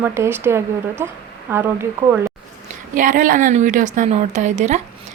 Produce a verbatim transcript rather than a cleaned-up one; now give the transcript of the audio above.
ತುಂಬ ಟೇಸ್ಟಿಯಾಗಿರುತ್ತೆ, ಆರೋಗ್ಯಕ್ಕೂ ಒಳ್ಳೆ. ಯಾರೆಲ್ಲ ನನ್ನ ವೀಡಿಯೋಸ್ನ ನೋಡ್ತಾ ಇದ್ದೀರಾ.